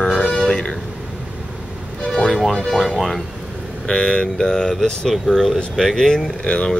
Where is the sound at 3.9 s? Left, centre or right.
Left.